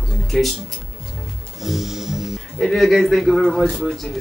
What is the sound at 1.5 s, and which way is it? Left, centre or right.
Music, centre.